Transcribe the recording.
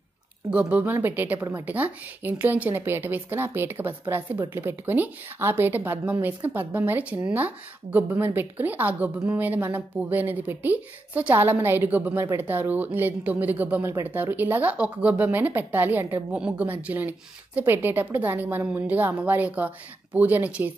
గొబ్బెమ్మలు పెట్టేటప్పుడు మట్టుగా ఇంట్లో చిన్న పీట వేసుకుని ఆ పీటకు పసుపు రాసి బొట్లు పెట్టుకుని ఆ పీట పద్మం వేసుకుని పద్మం మీద చిన్న గొబ్బెమ్మను పెట్టుకుని ఆ గొబ్బెమ్మ మీద మనం పువ్వు అనేది పెట్టి, సో చాలామంది 5 గొబ్బెమ్మలు పెడతారు, లేదా 9 గొబ్బెమ్మలు పెడతారు. ఇలాగా ఒక గొబ్బెమ్మైన పెట్టాలి అంటారు ముగ్గు మధ్యలోని. సో పెట్టేటప్పుడు దానికి మనం ముందుగా అమ్మవారి యొక్క పూజను చేసి.